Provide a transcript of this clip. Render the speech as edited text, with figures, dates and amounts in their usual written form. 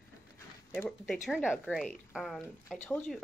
They turned out great. I told you